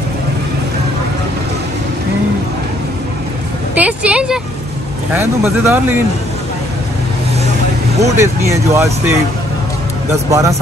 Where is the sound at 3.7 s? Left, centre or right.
Centre.